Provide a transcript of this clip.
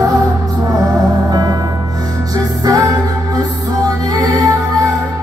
Toi. J'essaie de me soigner avec.